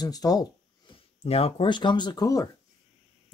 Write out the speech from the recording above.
Installed. Now, of course, comes the cooler.